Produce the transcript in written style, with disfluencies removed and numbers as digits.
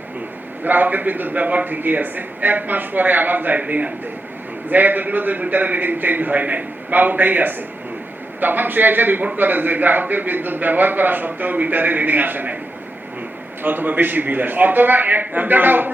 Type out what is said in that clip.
গ্রাহকের বিদ্যুৎ ব্যবহার ঠিকই আছে, এক মাস পরে আবার যায় রিডিং আনতে, যাই দেখলো যে মিটারের রিডিং চেঞ্জ হয় নাই বা ওটাই আছে। তখন সে এসে রিপোর্ট করে যে গ্রাহকের বিদ্যুৎ ব্যবহার করা সত্ত্বেও মিটারে রিডিং আসে নাই, অথবা বেশি বিল আসছে, অথবা এক উল্টাটা।